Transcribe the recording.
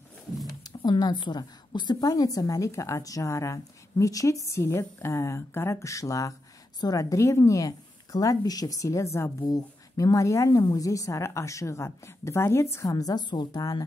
Ondan sonra усыпальница Малика Аджара, мечеть в селе Каракышлак, sonra древнее кладбище в селе Забух, мемориальный музей Сары Ашыга, дворец Хамза Султана.